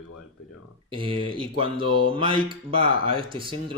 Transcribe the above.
Igual, pero... Y cuando Mike va a este centro